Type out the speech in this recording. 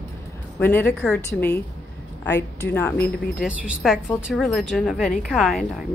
When it occurred to me, I do not mean to be disrespectful to religion of any kind. I'm